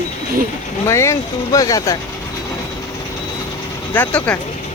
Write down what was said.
मयंक, तू बघ आता, जातो का?